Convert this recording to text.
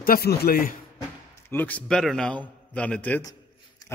Definitely looks better now than it did.